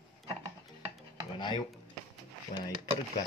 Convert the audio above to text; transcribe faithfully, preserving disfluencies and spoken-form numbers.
When I when I put a glass.